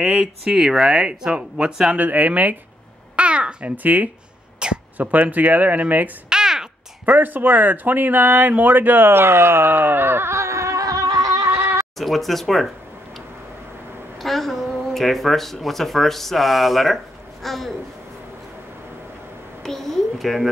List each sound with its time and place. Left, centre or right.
0.0 s speech: centre
2.0 s speech: right
3.2 s babbling: right
3.7 s speech: right
4.6 s speech: centre
4.9 s speech: right
6.2 s a sound: centre
7.1 s speech: right
11.4 s a sound: right
12.0 s speech: centre
14.2 s speech: centre
19.6 s speech: centre